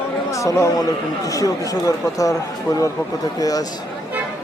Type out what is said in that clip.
আসসালামু আলাইকুম। কৃষি ও কৃষকের কথার পরিবার পক্ষ থেকে আজ।